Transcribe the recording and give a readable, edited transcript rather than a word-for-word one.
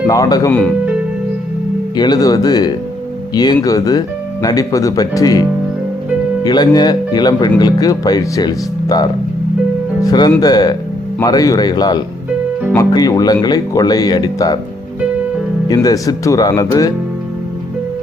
நாடகம் எழுதுவது, இயங்குவது, நடிப்பது பற்றி இளைஞ இளம் பெண்களுக்கு பயிற்சி அளித்தார். சிறந்த மறையுரைகளால் மக்கள் உள்ளங்களை கொள்ளையடித்தார். இந்த சிற்றூரானது.